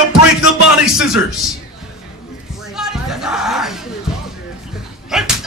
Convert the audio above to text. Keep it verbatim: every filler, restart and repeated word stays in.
Break the body scissors.